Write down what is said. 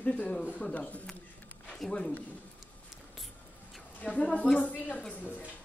Кредити укладати у валюті. Дякую. У вас спільна позиція?